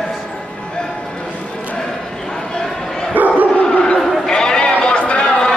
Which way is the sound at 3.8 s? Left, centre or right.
Left.